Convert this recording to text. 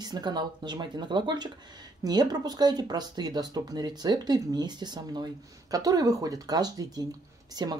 На канал, нажимайте на колокольчик, не пропускайте простые доступные рецепты вместе со мной, которые выходят каждый день. Всем